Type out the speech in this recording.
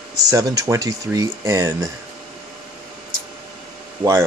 723N wire.